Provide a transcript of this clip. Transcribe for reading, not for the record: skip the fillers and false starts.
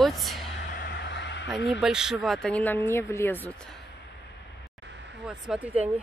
Они большеваты, они нам не влезут. Вот, смотрите, они.